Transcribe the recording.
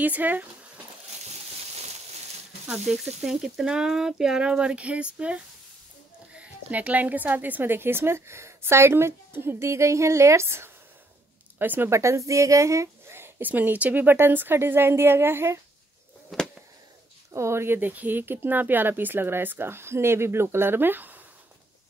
Piece है, आप देख सकते हैं कितना प्यारा वर्क है इस पे नेकलाइन के साथ। इसमें देखिए, इसमें साइड में दी गई हैं लेयर्स और इसमें बटन्स दिए गए हैं। इसमें नीचे भी बटन्स का डिज़ाइन दिया गया है। और ये देखिए कितना प्यारा पीस लग रहा है इसका, navy blue colour में।